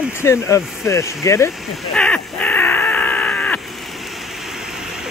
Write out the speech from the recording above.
Mountain of fish, get it?